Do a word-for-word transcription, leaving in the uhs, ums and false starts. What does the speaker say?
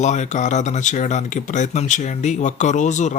అల్లాహ్ యొక్క ఆరాధన చేయడానికి ప్రయత్నం చేయండి. ఒక్కరోజు.